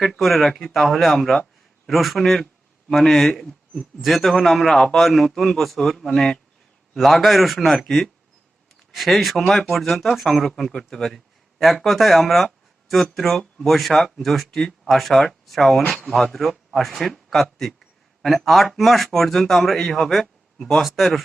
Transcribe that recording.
করে রাখি, তাহলে আমরা রসুনের মানে যে তখন আমরা আবার নতুন বছর মানে লাগাই রসুন আর কি, সেই সময় পর্যন্ত সংরক্ষণ করতে পারি। এক কথায় আমরা চৈত্র, বৈশাখ, জ্যৈষ্ঠী, আষাঢ়, শ্রাবণ, ভাদ্র, আশ্বিন, কার্তিক, মানে 8 মাস পর্যন্ত আমরা এইভাবে বস্তায় রসুন।